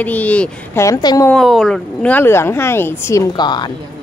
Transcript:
ดี แถมแตงโมเนื้อเหลืองให้ชิมก่อน